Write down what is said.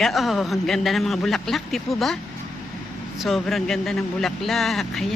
Oh, ang ganda ng mga bulaklak, di po ba? Sobrang ganda ng bulaklak. Ayan.